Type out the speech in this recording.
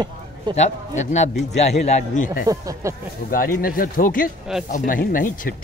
तब इतना भी जाहिल आदमी है। वो गाड़ी में से थूके और महीन महीन छिट्टी।